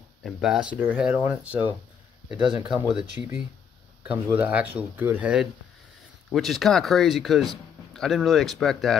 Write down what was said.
Ambassador head on it, so it doesn't come with a cheapie. It comes with an actual good head, which is kind of crazy because I didn't really expect that.